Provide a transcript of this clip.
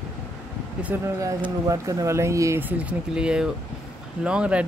इस वीडियो में गाइस हम लोग बात करने वाले हैं ये एसी लिखने के लिए लॉन्ग राइड।